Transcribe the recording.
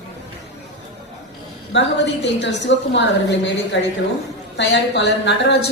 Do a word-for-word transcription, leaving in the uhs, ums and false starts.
Bhagavathi theatre Sivakumar அவர்களை மேடைக்கு அழைக்கிறோம். தயாரிப்பாளர் நடராஜ்.